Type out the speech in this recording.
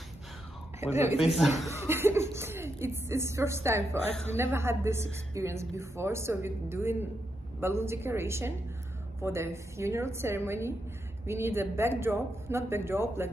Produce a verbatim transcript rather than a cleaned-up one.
What's the face? it's it's first time for us. We never had this experience before, so we're doing balloon decoration for the funeral ceremony. We need a backdrop, not backdrop, like.